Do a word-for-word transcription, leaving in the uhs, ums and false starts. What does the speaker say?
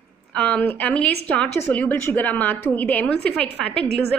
Amylase ஸ்டார்ச்சை soluble சுகராக மாற்றும். இது எமுல்சிஃபைட் ஃபேட்டை glycerol.